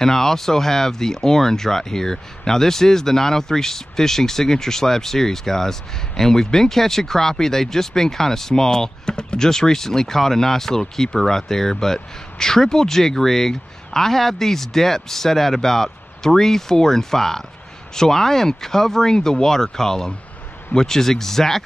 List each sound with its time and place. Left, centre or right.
0.0 s speech: centre